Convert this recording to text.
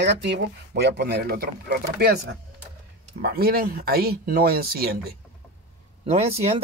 Negativo, voy a poner la otra pieza. Va, miren, ahí no enciende. No enciende.